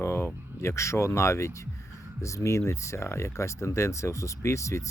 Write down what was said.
Якщо навіть зміниться якась тенденція у суспільстві,